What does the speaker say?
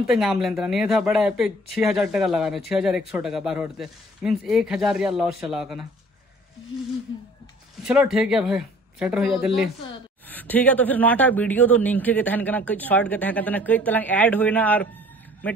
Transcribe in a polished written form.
ते नाम लेन तना निये था बड़ा पे 6000 टका लगाना, 6100 टका बार होड़ते मींस 1000 रिया लॉस चलाव कना। चलो ठीक है भाई, सेटर हो दिल्ली। ठीक है, तो फिर नोटा वीडियो दो निंके के तहन कना, कई शॉर्ट के तहन कना, कई तलंग ऐड होइना और।